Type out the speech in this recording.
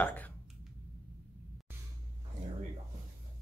There we go.